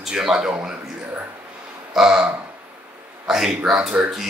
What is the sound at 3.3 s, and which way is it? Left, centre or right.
Speech, centre.